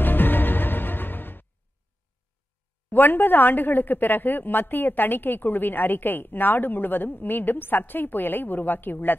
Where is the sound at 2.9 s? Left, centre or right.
Left.